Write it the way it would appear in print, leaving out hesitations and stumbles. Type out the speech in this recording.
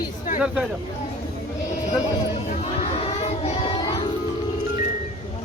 इधर से आ जाओ, इधर से।